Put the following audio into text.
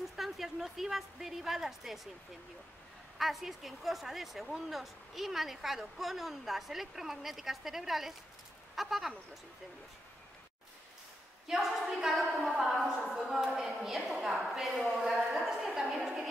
Sustancias nocivas derivadas de ese incendio. Así es que en cosa de segundos y manejado con ondas electromagnéticas cerebrales, apagamos los incendios. Ya os he explicado cómo apagamos el fuego en mi época, pero la verdad es que también os quería